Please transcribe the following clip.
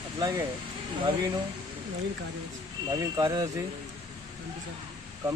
అట్లాగే నవీన్ కార్యదర్శి.